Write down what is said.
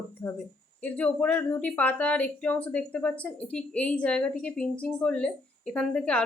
করতে হবে। এর যে ওপরের দুটি পাতা আর একটি অংশ দেখতে পাচ্ছেন, ঠিক এই জায়গাটিকে পিঞ্চিং করলে এখান থেকে।